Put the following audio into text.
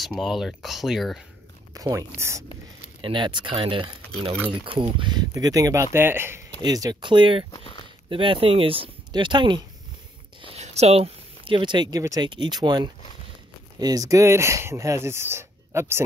Smaller, clear points. And that's kind of, you know, really cool. The good thing about that is they're clear. The bad thing is they're tiny. So give or take, each one is good and has its ups and